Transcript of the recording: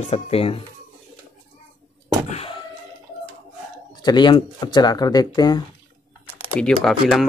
सकते हैं। तो चलिए हम अब चला कर देखते हैं। वीडियो काफ़ी लंबा।